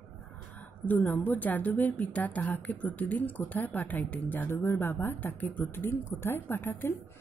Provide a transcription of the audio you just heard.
2 নম্বর, যাদবের পিতা তাহাকে প্রতিদিন কোথায় পাঠাইতেন? যাদবের বাবা তাকে প্রতিদিন কোথায় পাঠাতেন?